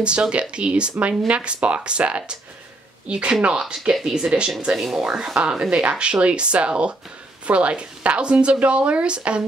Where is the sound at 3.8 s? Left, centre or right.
Centre.